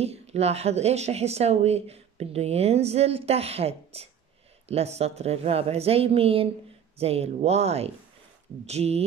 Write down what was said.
لاحظ إيش رح يسوي؟ بده ينزل تحت للسطر الرابع، زي مين؟ زي ال Y. G.